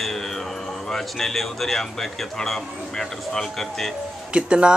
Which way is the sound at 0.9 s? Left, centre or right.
Centre.